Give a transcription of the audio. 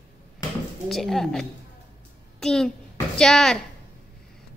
3, 4।